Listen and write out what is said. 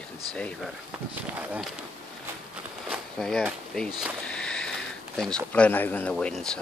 You can see, but that's right there. So yeah, these things got blown over in the wind, so.